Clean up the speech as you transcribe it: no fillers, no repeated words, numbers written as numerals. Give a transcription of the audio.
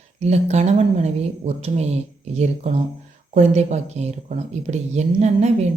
இல்லை கணவன் மனைவி ஒற்றுமை இருக்கணும், குழந்தை பாக்கியம் இருக்கணும், இப்படி என்னென்ன.